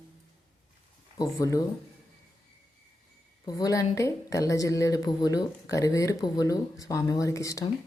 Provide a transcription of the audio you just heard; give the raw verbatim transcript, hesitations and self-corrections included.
పువ్వులు పువ్వులు అంటే తెల్ల జిల్లేడు పువ్వులు, కరివేరు పువ్వులు స్వామివారికి ఇష్టం.